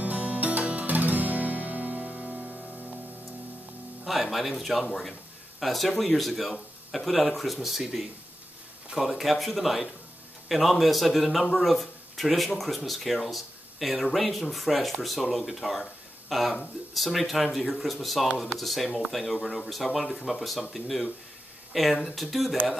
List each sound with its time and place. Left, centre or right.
0.0 s music: right
4.0 s speech: centre